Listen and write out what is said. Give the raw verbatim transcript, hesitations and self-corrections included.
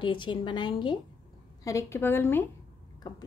ये चेन बनाएंगे हर एक के बगल में कंप्लीट।